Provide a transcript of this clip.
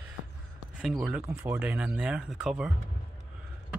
Thing we're looking for down in there, the cover.